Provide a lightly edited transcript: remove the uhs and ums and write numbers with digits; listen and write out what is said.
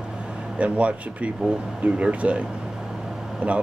and watch the people do their thing. And I'll